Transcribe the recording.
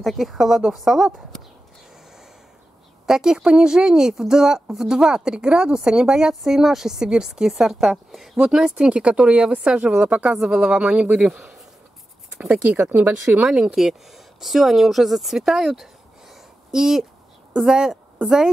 Таких холодов салат. Таких понижений в 2-3 градуса не боятся и наши сибирские сорта. Вот Настеньки, которые я высаживала, показывала вам, они были такие, как небольшие, маленькие. Все, они уже зацветают. И за